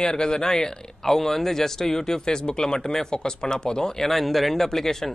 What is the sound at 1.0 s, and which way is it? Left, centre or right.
Speech, centre.